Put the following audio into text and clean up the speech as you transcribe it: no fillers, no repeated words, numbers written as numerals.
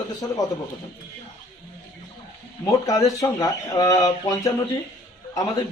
সাথে কথোপকথন। মোট কাজের সংখ্যা 55টি। আমাদের।